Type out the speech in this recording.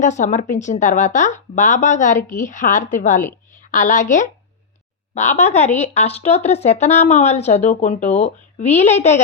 సమర్పించిన తర్వాత బాబా గారికి హారతి ఇవ్వాలి. అలాగే బాబాగారి అష్టోత్తర శతనామావళి చదువుకుంటూ వీలైతే.